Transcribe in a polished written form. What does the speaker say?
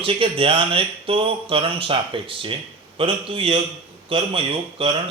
છે કે ધ્યાન એક તો કરણ સાપેક્ષ છે, પરંતુ કર્મયોગ કરણ.